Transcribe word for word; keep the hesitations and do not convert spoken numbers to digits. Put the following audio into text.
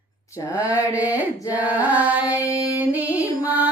चढ़ जाए नी।